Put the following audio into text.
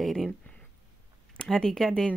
دايرين هذه كاع دايرين.